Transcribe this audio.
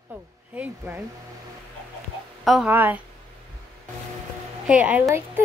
Oh, hey, Brian. Oh, hi. Hey, I like the